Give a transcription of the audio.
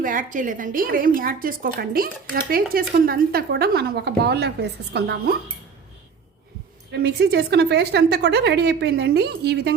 Add చేయలేదండి, ఏం add చేసుకోకండి. ఇలా పేస్ట్ చేసుకుందంతా కూడా మనం ఒక బౌల్లోకి వేసేసుకుందాము. మిక్సీ చేసుకున్న పేస్ట్ అంతా కూడా రెడీ అయిపోయిందండి. ఈ విధంగా.